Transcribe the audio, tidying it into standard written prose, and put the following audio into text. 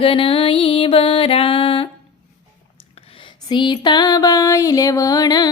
गनई बरा. सीताबाईले वन.